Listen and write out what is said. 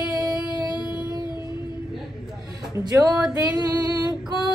जो दिन को।